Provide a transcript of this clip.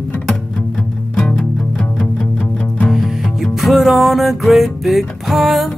You put on a great big pile.